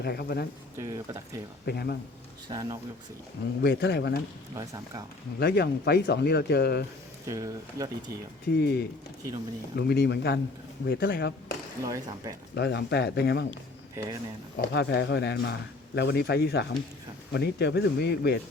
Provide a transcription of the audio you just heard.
ใครครับวันนั้น เจอประตักเทพครับ เป็นไงบ้าง ชนะนอกยกสี่ เวทเท่าไหร่วันนั้น 139 แล้วอย่างไฟต์สองนี่เราเจอ เจอยอดดีทีครับ ที่ ที่ลุมพินีครับ ลุมพินีเหมือนกัน เวทเท่าไหร่ครับ 138 138เป็นไงบ้าง แพ้คะแนนครับ ออกพลาดแพ้เข้าคะแนนมา แล้ววันนี้ไฟต์ที่สาม ครับ วันนี้เจอเพชรสุขุมวิทเวท